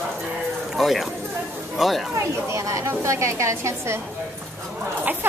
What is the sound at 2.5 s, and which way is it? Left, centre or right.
A woman's voice, right.